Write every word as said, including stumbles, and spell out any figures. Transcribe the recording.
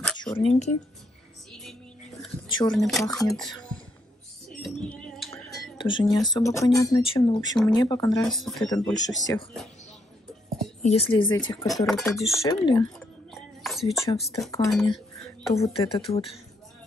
Черненький. Черный пахнет тоже не особо понятно чем. Но, в общем, мне пока нравится вот этот больше всех. Если из этих, которые подешевле, свеча в стакане, то вот этот вот.